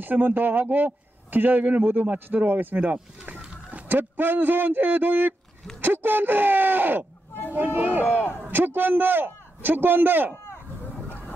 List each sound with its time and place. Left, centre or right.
0.0 s speech: right
8.0 s a man's voice: left
8.5 s speech: right
10.3 s a sound: left